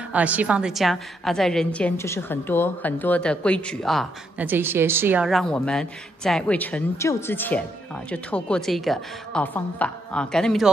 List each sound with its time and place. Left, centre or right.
0.1 s a woman's voice: centre